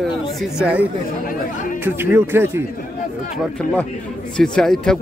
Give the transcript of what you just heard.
سي سعيد 330 تبارك الله. سي سعيد.